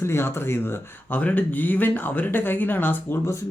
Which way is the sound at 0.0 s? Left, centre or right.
Left.